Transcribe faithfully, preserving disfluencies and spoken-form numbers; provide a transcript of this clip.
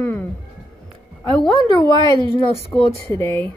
Hmm. I wonder why there's no school today.